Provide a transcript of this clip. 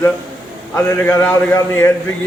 അതൊരു കരാറുകാരനെ ഏൽപ്പിക്കുക.